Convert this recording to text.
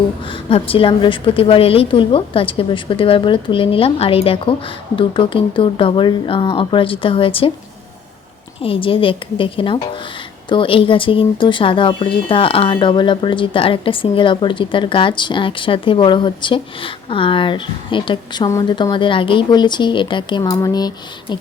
ভাবছিলাম বৃহস্পতিবার এলেই তুলবো, তো আজকে বৃহস্পতিবার বলে তুলে নিলাম। আর এই দেখো দুটো কিন্তু ডবল অপরাজিতা হয়েছে, এই যে দেখে নাও। তো এই গাছে কিন্তু সাদা অপরাজিতা, ডবল অপরাজিতা আর একটা সিঙ্গেল অপরাজিতার গাছ একসাথে বড় হচ্ছে। আর এটা সম্বন্ধে তোমাদের আগেই বলেছি, এটাকে মামনি।